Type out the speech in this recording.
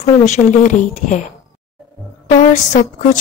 Information ले रही है और सब कुछ।